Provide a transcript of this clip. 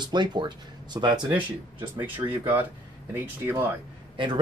DisplayPort. So that's an issue. Just make sure you've got an HDMI. And